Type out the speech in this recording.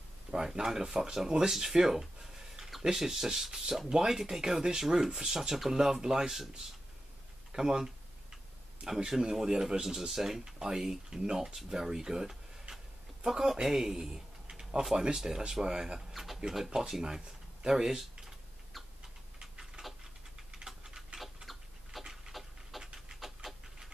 Right, now I'm going to fuck some. Oh, this is fuel. This is just... Why did they go this route for such a beloved license? Come on. I'm assuming all the other versions are the same, that is not very good. Fuck off! Hey! Oh, I missed it. That's why you heard potty mouth. There he is.